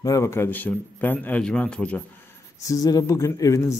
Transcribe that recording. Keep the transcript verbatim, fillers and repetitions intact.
Merhaba kardeşlerim, ben Ercüment Hoca. Sizlere bugün eviniz